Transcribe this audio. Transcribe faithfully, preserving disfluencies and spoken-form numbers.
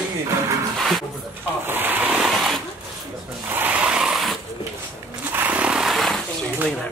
Over the top of it. So you're looking at.